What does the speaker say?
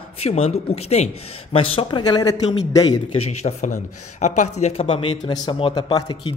Filmando o que tem. Mas só pra galera ter uma ideia do que a gente tá falando. A parte de acabamento nessa moto, a parte aqui.